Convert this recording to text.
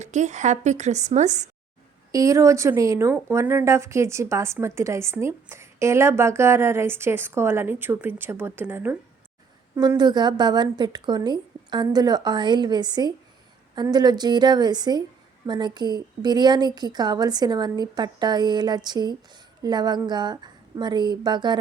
Happy Christmas. ఈరోజు నేను 1.5 kg basmati రైస్ని ఎలా బగారా రైస్ చేసుకోవాలని చూపించబోతున్నాను. ముందుగా బవన్ పెట్టుకొని అందులో ఆయిల్ వేసి, అందులో జీరా వేసి, మనకి బిర్యానీకి కావలసినవన్నీ పట్ట, ఏలచి, లవంగ, మరి బగారా.